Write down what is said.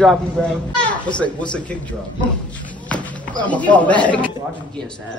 Drop you, bro. What's a kick drop? I'm gonna fall back. I'm getting sad.